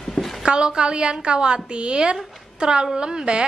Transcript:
Kalau kalian khawatir terlalu lembek,